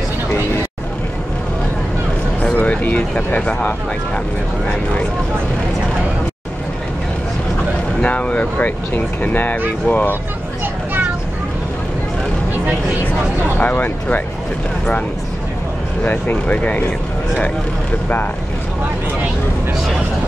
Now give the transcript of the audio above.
Speed. I've already used up over half my camera's memory. Now we're approaching Canary Wharf. I want to exit at the front, but I think we're going to exit at the back.